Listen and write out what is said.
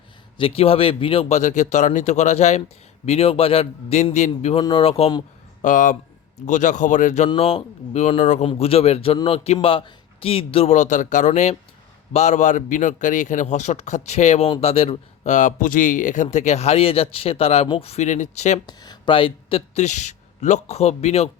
যে কিভাবে বিনিয়োগ বাজারকে ত্বরান্বিত করা যায়। বিনিয়োগ বাজার দিন দিন বিভিন্ন রকম গোজা খবরের জন্য, বিভিন্ন রকম গুজবের জন্য কিংবা কী দুর্বলতার কারণে বারবার বিনিয়োগকারী এখানে হোঁচট খাচ্ছে এবং তাদের পুঁজি এখান থেকে হারিয়ে যাচ্ছে, তারা মুখ ফিরে নিচ্ছে। প্রায় 33 লক্ষ বিনিয়োগ।